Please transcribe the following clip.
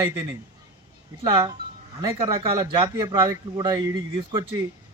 అయితేనేమి, ఇట్లా అనేక రకాల జాతీయ ప్రాజెక్టులు కూడా ఈడికి తీసుకొచ్చి.